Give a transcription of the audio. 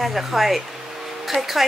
จะค่อย